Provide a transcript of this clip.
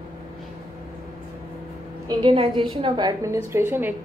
Indianization of administration, it